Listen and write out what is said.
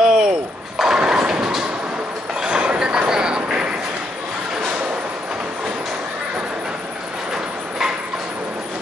Oh.